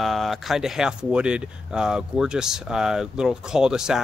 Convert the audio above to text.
Kind of half wooded, gorgeous little cul-de-sac.